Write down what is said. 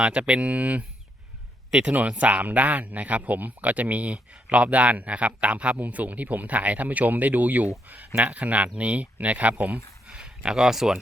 จะเป็น ติดถนน 3 ด้านนะครับผมก็จะมีรอบด้านนะครับ ตามภาพมุมสูงที่ผมถ่ายให้ท่านผู้ชมได้ดูอยู่ณขนาดนี้นะครับผม แล้วก็ส่วน